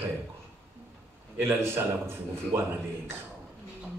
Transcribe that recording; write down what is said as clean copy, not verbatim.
Xhego elalihlala kuvukuvukwana lendlu.